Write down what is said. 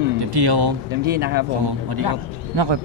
เต็มที่ครับผม เต็มที่นะครับผม สวัสดีครับ นอก